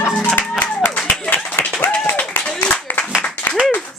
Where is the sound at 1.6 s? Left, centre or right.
Left.